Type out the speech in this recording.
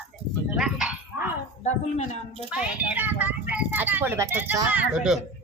డబ్బులు మేము ఏమన్నా పెట్టావా? అరటిపండు పెట్టొచ్చా? పెట్టు.